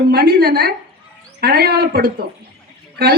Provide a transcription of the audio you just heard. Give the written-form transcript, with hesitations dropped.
மனிதனை அடையாளப்படுத்தும்.